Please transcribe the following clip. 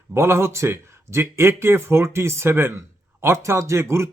বলা হচ্ছে যে AK-47 অর্থাৎ যে গুরুত্ব।